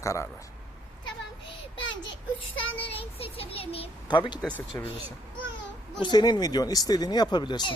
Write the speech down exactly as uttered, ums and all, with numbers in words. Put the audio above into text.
Karar ver. Tamam. Bence üç tane renk seçebilir miyim? Tabii ki de seçebilirsin. Bunu, bunu. Bu senin videon. İstediğini yapabilirsin.